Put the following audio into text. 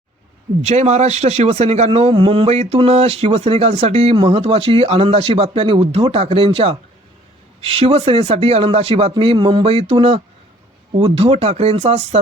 जय महाराष्ट्र शिवसैनिकांनो, मुंबईतून शिवसैनिकांसाठी महत्त्वाची आनंदाची बातमी आणि उद्धव ठाकरेंच्या शिवसेनेसाठी आनंदाची बातमी. मुंबईतून उद्धव ठाकरेंचा.